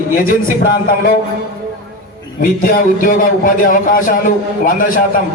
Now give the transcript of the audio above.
agency ప్రాంతంలో విద్య, ఉద్యోగ, ఉపాధి అవకాశాలు 100%